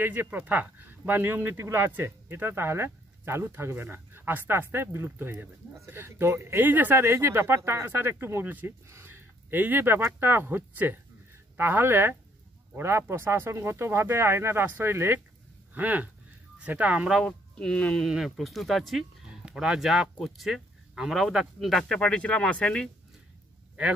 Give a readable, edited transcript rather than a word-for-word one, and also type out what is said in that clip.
এই যে প্রথা বা নিয়ম নীতিগুলো আছে, এটা তাহলে চালু থাকবে না, আস্তে আস্তে বিলুপ্ত হয়ে যাবে। তো এই যে স্যার, এই যে ব্যাপারটা স্যার একটু বলছি, এই যে ব্যাপারটা হচ্ছে, তাহলে ওরা প্রশাসনগতভাবে আইনের আশ্রয় লেখ, হ্যাঁ, সেটা আমরাও প্রস্তুত আছি। ওরা যা করছে আমরাও ডাকতে পাঠিয়েছিলাম, আসেনি।